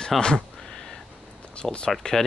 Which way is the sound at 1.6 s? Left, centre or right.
Centre.